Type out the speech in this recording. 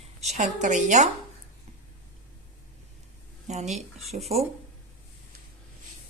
شحال طرية، يعني شوفوا.